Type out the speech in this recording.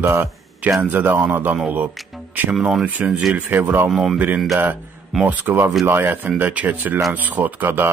Gəncədə anadan olub. 2013-cü il fevralın 11-də Moskva vilayətində keçirilən sxodkada.